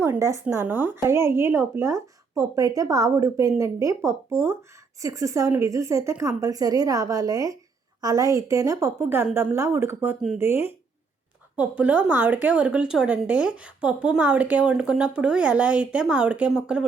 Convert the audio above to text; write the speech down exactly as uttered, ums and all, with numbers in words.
వండేస్తున్నాను. Fry అయ్యే లోపల పప్పు అయితే బాగా ఉడికిపోయిందండి. పప్పు six seven whistles అయితే కంపల్సరీ రావాలి. అలా అయితేనే పప్పు గంధంలా ఉడికిపోతుంది. పప్పులో మామిడికాయ ఒరుగులు చూడండి. పప్పు మామిడికాయ వండుకున్నప్పుడు ఎలా అయితే మామిడికాయ ముక్కలు.